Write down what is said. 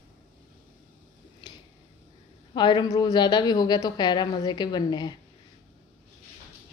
Iron Bru ज़्यादा भी हो गया तो खैर है, मज़े के बनने हैं।